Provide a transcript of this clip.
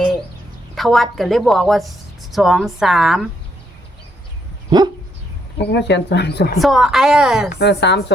ทวัดก็เลยบอกว่า 23 หึ มันก็เขียน 32 สองไอ้ เออ 32